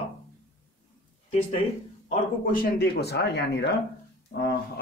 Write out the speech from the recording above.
त्यस्तै अर्को क्वेसन दिएको छ यहाँनिर।